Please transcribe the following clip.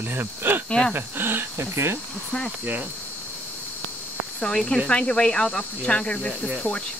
Lamp. Yeah. Okay. It's nice. Yeah. So you can find your way out of the jungle with this torch.